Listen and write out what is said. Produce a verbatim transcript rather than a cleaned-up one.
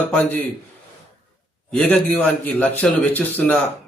సర్పంచ్ ఏకగ్రీవానికి లక్షలు వెచ్చిస్తున్న.